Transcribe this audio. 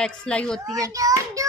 Back सिलाई होती है।